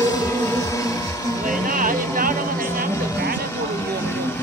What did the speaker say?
Vì nó ở trên đó nó có thể ngắm được cả cái khu vườn dừa này.